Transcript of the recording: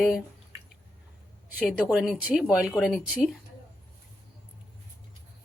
সেদ্ধ করে নিচ্ছি, বয়েল করে নিচ্ছি।